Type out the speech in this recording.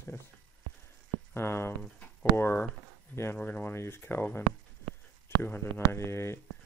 Or, again, we're going to want to use Kelvin, 298.